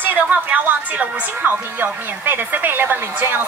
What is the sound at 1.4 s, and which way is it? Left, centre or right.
Speech, right.